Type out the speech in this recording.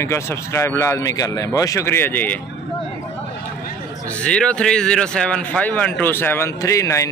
को सब्सक्राइब लाजमी कर लें। बहुत शुक्रिया जी। 0307512739।